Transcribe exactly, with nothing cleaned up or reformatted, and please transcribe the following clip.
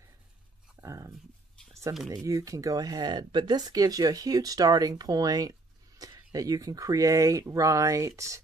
Um, something that you can go ahead. But this gives you a huge starting point that you can create, write.